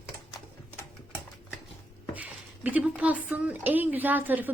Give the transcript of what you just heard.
Bir de bu pastanın en güzel tarafı.